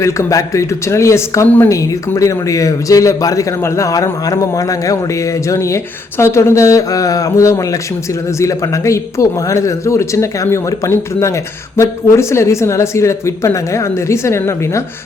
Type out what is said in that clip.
Welcome back to YouTube channel. S Kanmani. இதுக்கு முன்னாடி நம்முடைய விஜயில் பாரதி கண்ணம்மாள் தான் ஆரம்பமானாங்க அவங்களுடைய ஜேர்னியை. ஸோ அதை தொடர்ந்து அமுதா மகாலட்சுமி சீரியல் வந்து ஜீல பண்ணாங்க. இப்போது மகாநதி வந்து ஒரு சின்ன கேமியோ மாதிரி பண்ணிட்டு இருந்தாங்க. பட் ஒரு சில ரீசனால சீரியலை குவிட் பண்ணாங்க. அந்த ரீசன் என்ன அப்படின்னா,